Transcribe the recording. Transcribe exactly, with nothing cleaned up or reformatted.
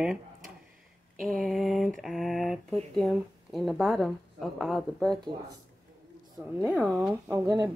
And I put them in the bottom of all the buckets. So now I'm gonna